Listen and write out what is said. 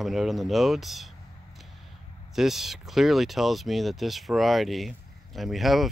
Coming out on the nodes. This clearly tells me that this variety, and we have a